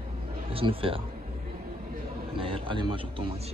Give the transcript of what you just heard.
شنو فيها هنايا؟ L'allumage automatique.